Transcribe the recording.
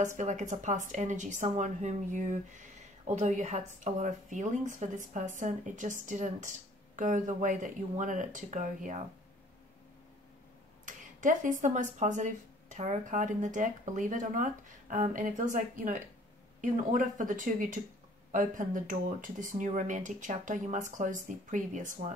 Does feel like it's a past energy, someone whom you, although you had a lot of feelings for this person, it just didn't go the way that you wanted it to go here. Death is the most positive tarot card in the deck, believe it or not. And it feels like, you know, in order for the two of you to open the door to this new romantic chapter, you must close the previous one.